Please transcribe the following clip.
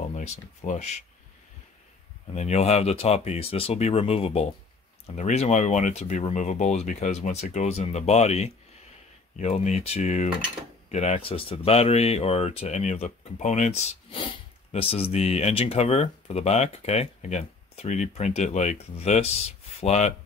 All nice and flush. And then you'll have the top piece. This will be removable. And the reason why we want it to be removable is because once it goes in the body, you'll need to get access to the battery or to any of the components. This is the engine cover for the back, okay? Again, 3D print it like this, flat.